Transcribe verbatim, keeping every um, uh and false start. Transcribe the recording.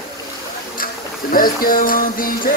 So let's go on D J.